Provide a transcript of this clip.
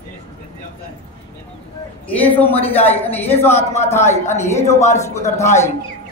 એ જો મરી જાય અને એ જો આત્મા થાય અને એ જો બાર સિકોતર થાય.